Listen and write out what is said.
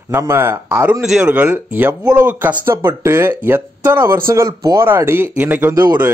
நம்ம அருண் விஜய் அவர்கள் எவ்வளவு கஷ்டப்பட்டு எத்தனை வருஷங்கள் போராடி இன்னைக்கு வந்து ஒரு